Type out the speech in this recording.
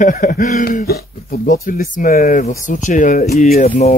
Подготвили сме в случая и едно